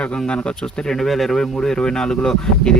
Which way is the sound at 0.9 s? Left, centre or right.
Centre.